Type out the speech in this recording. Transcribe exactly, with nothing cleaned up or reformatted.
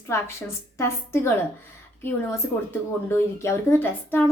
Distractions, ടെസ്റ്റുകൾ universe കൊടുത്തു കൊണ്ടിരിക്കുക. അവർക്കത് ടെസ്റ്റാണെന്ന്.